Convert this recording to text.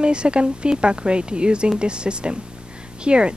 Millisecond feedback rate using this system. Here,